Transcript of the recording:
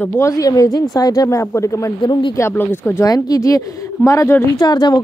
तो बहुत ही amazing site है, मैं आपको रिकमेंड करूंगी कि आप लोग इसको ज्वाइन कीजिए। हमारा जो रिचार्ज है वो।